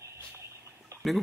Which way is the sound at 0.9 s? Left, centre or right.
Right.